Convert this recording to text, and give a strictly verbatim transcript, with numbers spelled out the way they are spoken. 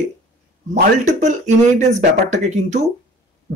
Multiple inheritance ব্যাপারটাকে কিন্তু।